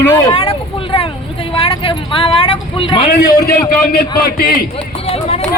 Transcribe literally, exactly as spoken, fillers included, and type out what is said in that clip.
వాడకు పుల్రాము ఇంకా ఈ వాడక మా వాడకు పుల్రాము. మనది original Congress party. Original మనది.